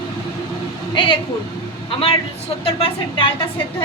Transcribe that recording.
এই দেখুন, আমার 70% ডালটা সেদ্ধ।